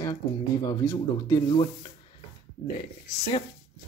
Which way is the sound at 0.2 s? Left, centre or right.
Centre.